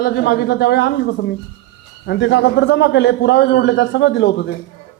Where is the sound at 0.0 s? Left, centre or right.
Left.